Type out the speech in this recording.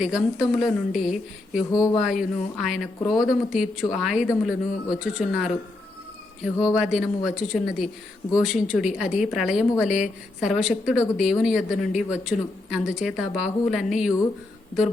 దిగంతముల నుండి యెహోవాయును ఆయన క్రోధము తీర్చు ఆయుధములను వచ్చుచున్నారు. యెహోవా దినము వచ్చుచున్నది, ఘోషించుడి. అది ప్రళయము వలె సర్వశక్తుడగు దేవుని యొద్ద నుండి వచ్చును. అందుచేత బాహువులన్నీయు.